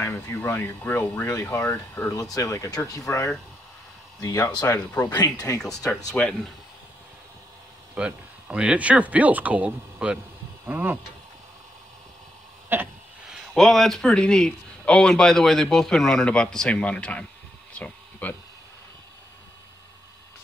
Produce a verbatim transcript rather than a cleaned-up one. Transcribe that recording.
If you run your grill really hard, or let's say like a turkey fryer, the outside of the propane tank will start sweating. But, I mean, it sure feels cold, but I don't know. Well, that's pretty neat. Oh, and by the way, they've both been running about the same amount of time. So, but.